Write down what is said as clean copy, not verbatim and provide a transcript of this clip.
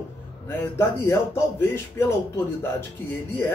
Né? Daniel, talvez pela autoridade que ele é,